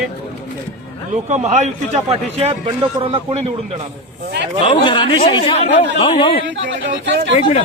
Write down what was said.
लोक महायुतीच्या पाठीशी आहेत, बंडखोरांना कोणी निवडून देणार? भाऊ, घराणेशाहीच्या, भाऊ, भाऊ, एक मिनिट.